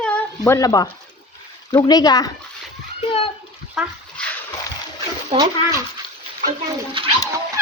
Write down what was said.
เบิดแล้วบ่ ลุกได้กะ ไป ไปค่ะ